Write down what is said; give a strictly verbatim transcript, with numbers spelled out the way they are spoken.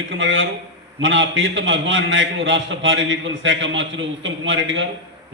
విక్రమ గారు, మన ప్రియతమ అభిమాన నాయకులు, రాష్ట్ర భారీ నీటి శాఖ మాత్యులు ఉత్తమ్ కుమార్ రెడ్డి గారు.